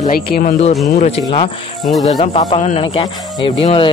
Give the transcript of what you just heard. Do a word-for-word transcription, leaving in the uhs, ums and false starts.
லைக்கையும் வந்து ஒரு நூறு வச்சுக்கலாம். நூறு பேர் தான் பார்ப்பாங்கன்னு நினைக்கிறேன். எப்படியும் ஒரு.